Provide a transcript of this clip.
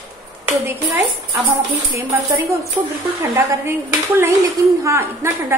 तो देखिए गाइस, अब हम अपनी फ्लेम बंद करेंगे और उसको बिल्कुल ठंडा करेंगे, बिल्कुल नहीं लेकिन हाँ इतना ठंडा।